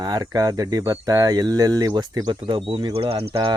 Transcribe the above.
ಆರ್ಕ ದಡ್ಡಿ ಭತ್ತ ಎಲ್ಲೆಲ್ಲಿ ವಸ್ತಿ ಬತ್ತದ ಭೂಮಿಗಳು ಅಂತ.